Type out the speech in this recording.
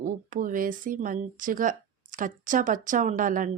ఉప్పు వేసి మంచిగా కచ్చా పచ్చా ఉండాలండి.